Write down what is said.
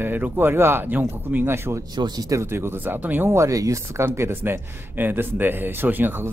6割は日本国民が消費しているということです。あとの4割は輸出関係ですね。ですので、消費が拡